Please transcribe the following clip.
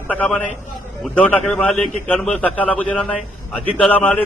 कामा नये. उद्धव ठाकरे म्हणाले की कणभर धक्का लागू देणार नाही. अजितदादा म्हणाले.